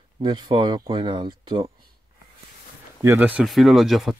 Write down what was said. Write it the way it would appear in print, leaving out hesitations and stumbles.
nel foro qua in alto. Io adesso il filo l'ho già fatto.